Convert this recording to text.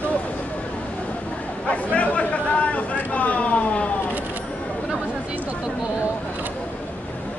これも写真撮っとこう。